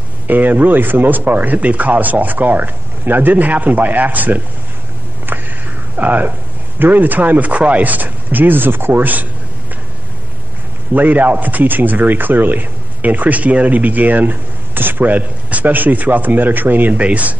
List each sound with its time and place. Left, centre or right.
0.3 s a man's voice: right
5.9 s a man's voice: right
10.9 s a man's voice: right